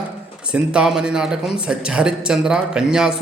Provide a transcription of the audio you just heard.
చింతామణి నాటకం, సత్యహరిశ్చంద్ర, కన్యాశుల్కం.